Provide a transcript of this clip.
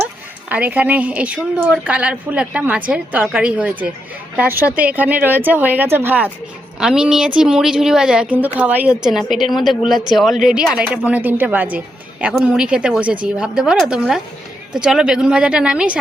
আর এখানে এই সুন্দর কালারফুল একটা মাছের তরকারি হয়েছে, তার সাথে এখানে রয়েছে হয়ে গেছে ভাত। আমি নিয়েছি মুড়ি ঝুড়ি ভাজা, কিন্তু খাওয়াই হচ্ছে না, পেটের মধ্যে গুলাচ্ছে। অলরেডি 2:30 2:45 বাজে, এখন মুড়ি খেতে বসেছি, ভাবতে পারো তোমরা? তো চলো বেগুন ভাজাটা নামিয়ে।